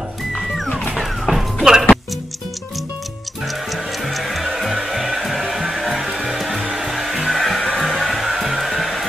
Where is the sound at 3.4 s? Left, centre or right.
Centre.